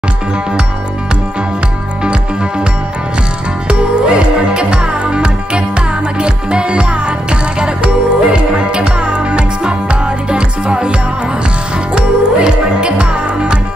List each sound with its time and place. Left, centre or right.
3.6 s music: right